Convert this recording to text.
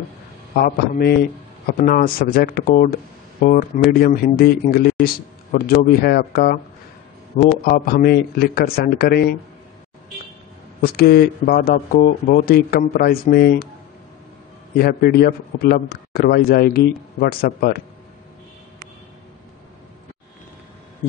आप हमें अपना सब्जेक्ट कोड और मीडियम हिंदी, इंग्लिश और जो भी है आपका वो आप हमें लिखकर सेंड करें। उसके बाद आपको बहुत ही कम प्राइस में यह PDF उपलब्ध करवाई जाएगी व्हाट्सएप पर।